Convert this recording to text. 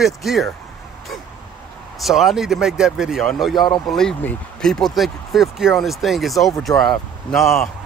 Fifth gear. So I need to make that video. I know y'all don't believe me. People think fifth gear on this thing is overdrive. Nah.